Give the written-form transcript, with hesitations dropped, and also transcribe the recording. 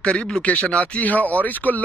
करीब लोकेशन आती है और इसको।